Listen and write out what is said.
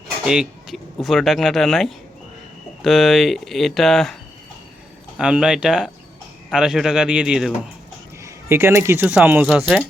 এই উপরে ঢাকনাটা নাই, তো এটা আমরা এটা 250 টাকা দিয়ে দিয়ে দেবো। এখানে কিছু চামচ আছে।